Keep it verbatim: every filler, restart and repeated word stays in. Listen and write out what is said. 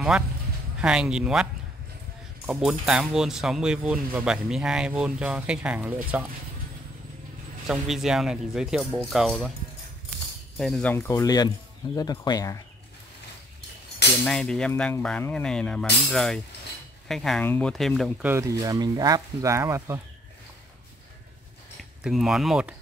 Watt, hai nghìn oát, có bốn mươi tám vôn, sáu mươi vôn và bảy mươi hai vôn cho khách hàng lựa chọn. Trong video này thì giới thiệu bộ cầu thôi. Đây là dòng cầu liền, nó rất là khỏe. Hiện nay thì em đang bán cái này là bán rời. Khách hàng mua thêm động cơ thì mình áp giá vào thôi. Từng món một.